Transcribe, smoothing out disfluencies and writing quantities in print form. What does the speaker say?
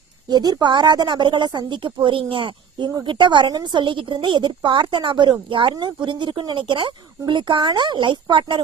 எதிர்பாராத நபர்களை சந்திக்க போறீங்க. இவங்க கிட்ட வரணும்னு சொல்லிக்கிட்டு இருந்த எதிர்பார்த்த நபரும் யாருன்னு புரிஞ்சிருக்குன்னு நினைக்கிறேன். உங்களுக்கான லைஃப் பார்ட்னர்.